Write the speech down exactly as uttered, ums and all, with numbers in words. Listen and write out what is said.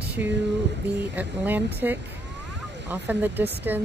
To the Atlantic, off in the distance.